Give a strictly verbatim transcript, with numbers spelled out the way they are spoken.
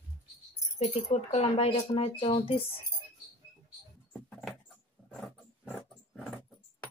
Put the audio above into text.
Petticoat का लंबाई रखना है चौंतीस।